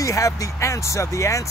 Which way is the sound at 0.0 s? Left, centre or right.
Left.